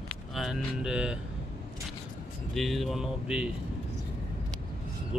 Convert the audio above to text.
And this is one of the good.